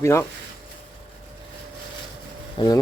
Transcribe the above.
พี่น้อง อันนั้น